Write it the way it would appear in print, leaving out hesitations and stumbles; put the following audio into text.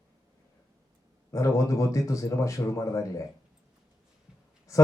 ನನಗೊಂದು ಗೊತ್ತಿತ್ತು ಸಿನಿಮಾ ಶುರು ಮಾಡಿದಾಗಲೇ.